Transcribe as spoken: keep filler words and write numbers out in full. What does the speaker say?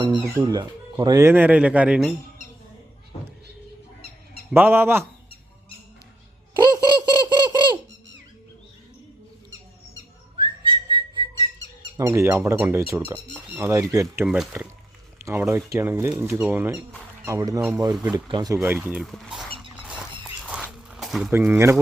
കണ്ടിട്ടുമില്ല. കുറേ നേരമില്ലേ കരയണ്. ബാ ബാ ബാ. നമുക്ക് അവിടെ കൊണ്ടുവച്ച് കൊടുക്കാം, അതായിരിക്കും ഏറ്റവും ബെറ്റർ. അവിടെ വെക്കുകയാണെങ്കിൽ എനിക്ക് തോന്നുന്നത് അവിടെ നിന്നാകുമ്പോൾ അവർക്ക് എടുക്കാൻ സുഖമായിരിക്കും ചിലപ്പോൾ. ഇതിപ്പോൾ ഇങ്ങനെ.